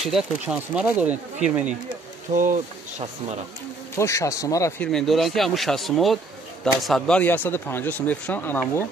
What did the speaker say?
Шида то чанд сумара дорем фирменӣ? То 60 сумара. То 60 сумара фирменӣ доранд, ки ҳамун 60 сумо дар садбар 150 сум мефурӯшанд. Анаму.